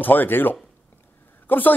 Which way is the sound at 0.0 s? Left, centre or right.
Left.